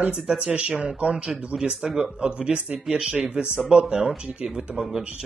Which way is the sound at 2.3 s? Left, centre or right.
Right.